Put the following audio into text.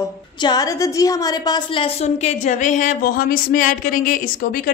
4 अदद जी हमारे पास लहसुन के जवे हैं, वो हम इसमें ऐड करेंगे। इसको भी।